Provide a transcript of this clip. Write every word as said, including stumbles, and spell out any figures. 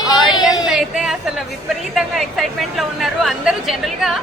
Audience అయితే అసలు విపరీతంగా ఎక్సైట్మెంట్ లో ఉన్నారు అందరూ. జనరల్ గా.